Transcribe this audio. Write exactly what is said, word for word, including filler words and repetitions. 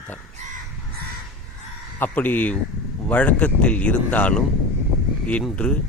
அப்படி வழக்கத்தில் இருந்தாலும் இன்று.